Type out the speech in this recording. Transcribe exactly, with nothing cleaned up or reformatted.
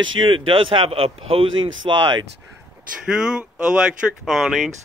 This unit does have opposing slides, two electric awnings.